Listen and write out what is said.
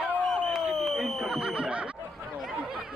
Incomplete pass.